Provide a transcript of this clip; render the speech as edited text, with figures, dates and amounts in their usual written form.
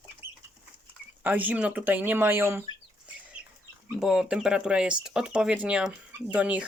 A zimno tutaj nie mają, bo temperatura jest odpowiednia do nich.